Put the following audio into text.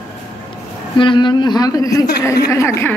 मन हमर मुँह पे नहीं चढ़ने वाला।